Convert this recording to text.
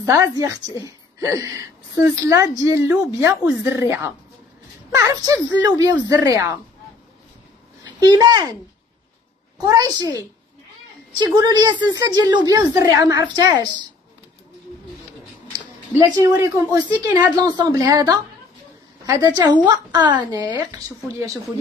زاز يا أختي، سلسلة ديال اللوبيا والزريعه. ما عرفتش هاد اللوبيا والزريعه. ايمان قريشي تيقولوا لي سلسلة ديال اللوبيا والزريعه، ما عرفتهاش. بلاتي نوريكم aussi كاين هاد l'ensemble هذا حتى هو أنيق. شوفوا لي شوفوا.